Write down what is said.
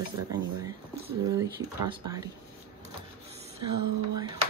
Up anyway. This is a really cute crossbody. So I